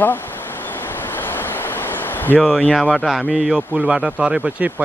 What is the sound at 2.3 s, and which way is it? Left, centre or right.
Speech, centre.